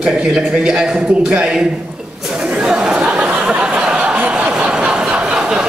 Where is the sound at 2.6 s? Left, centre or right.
Centre.